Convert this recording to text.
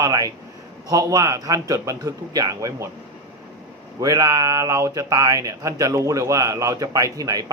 อะไร เพราะว่าท่านจดบันทึกทุกอย่างไว้หมด เวลาเราจะตายเนี่ย ท่านจะรู้เลยว่าเราจะไปที่ไหน